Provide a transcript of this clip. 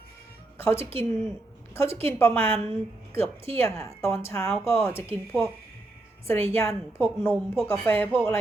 เขาจะกินประมาณเกือบเที่ยงอะตอนเช้าก็จะกินพวก เซเรียลพวกนม พวกกาแฟพวกอะไร